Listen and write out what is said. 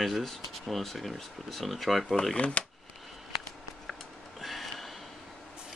Hold on a second, just put this on the tripod again.